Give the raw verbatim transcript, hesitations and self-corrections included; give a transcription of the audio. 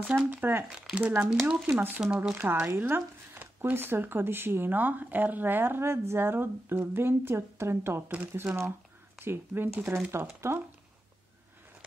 Sempre della Miyuki, ma sono Rocaille. Questo è il codicino R R zero venti trentotto, perché sono, sì, venti trentotto.